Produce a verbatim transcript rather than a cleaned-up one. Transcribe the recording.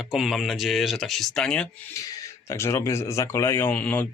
Mam nadzieję, że tak się stanie. Także robię za koleją. No.